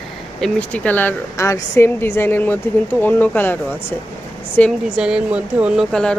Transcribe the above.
এই মিষ্টি কালার আর সেম ডিজাইনের মধ্যে কিন্তু অন্য কালারও আছে, সেম ডিজাইনের মধ্যে অন্য কালার।